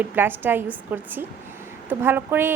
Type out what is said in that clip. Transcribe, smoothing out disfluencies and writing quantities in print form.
ব্লাশটা use করছি। তো ভালো করে।